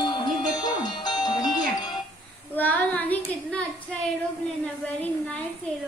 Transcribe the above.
ये देखो बन गया। वाह नानी, कितना अच्छा एरोप्लेन है, वेरी नाइस।